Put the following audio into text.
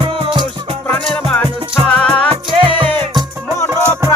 মানুষ প্রাণের মানুষ থাকে মন।